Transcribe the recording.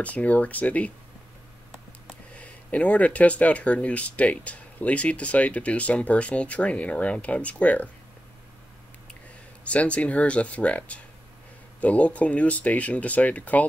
New York City. In order to test out her new state, Lacey decided to do some personal training around Times Square. Sensing her as a threat, the local news station decided to call